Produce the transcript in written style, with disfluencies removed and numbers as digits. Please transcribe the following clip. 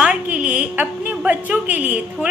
के लिए, अपने बच्चों के लिए थोड़ा।